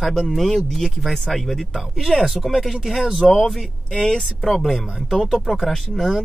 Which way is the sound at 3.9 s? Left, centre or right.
Centre.